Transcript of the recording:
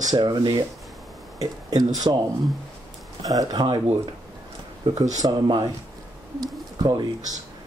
Ceremony in the Somme at High Wood, because some of my colleagues